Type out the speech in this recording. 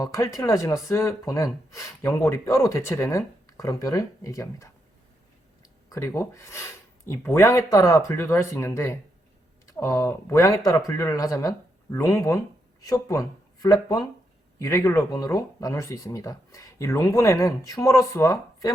Cartilaginous bone은 연골이 뼈로 대체되는 그런 뼈를 얘기합니다. 그리고 이 모양에 따라 분류도 할 수 있는데 모양에 따라 분류를 하자면 long bone, short bone, flat bone, irregular bone으로 나눌 수 있습니다. 이 long bone에는 humerus와